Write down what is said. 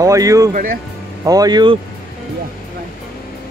How are you? How are you?